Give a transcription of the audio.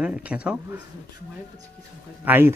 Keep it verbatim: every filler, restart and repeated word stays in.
이렇게 해서 중화에 붙이기 전까지. I.